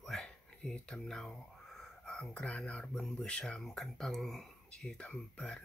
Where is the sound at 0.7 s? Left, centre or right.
Left.